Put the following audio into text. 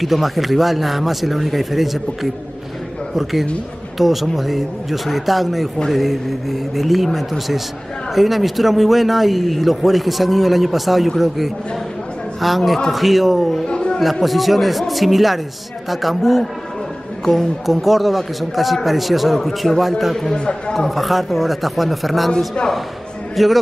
Poquito más que el rival, nada más es la única diferencia, porque todos somos yo soy de Tacna y jugadores de Lima, entonces hay una mistura muy buena y los jugadores que se han ido el año pasado yo creo que han escogido las posiciones similares. Está Cambú con Córdoba, que son casi parecidos a los Cuchillo Balta, con Fajardo, ahora está jugando Fernández. Yo creo